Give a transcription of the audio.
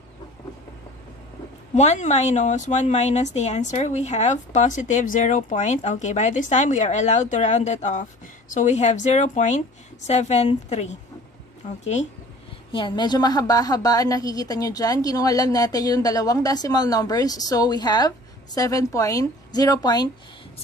1 minus 1 minus the answer, we have positive 0. Point. Okay, by this time, we are allowed to round it off. So, we have 0.73. Okay? Yan, medyo mahaba-haba ang nakikita nyo dyan. Kinuha lang natin yung dalawang decimal numbers. So, we have 7.0.